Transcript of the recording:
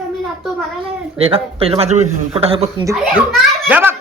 मी जातो, मला नाही. का पहिलं माझं कुठं आहे बघ, दे, दे. दे बघ.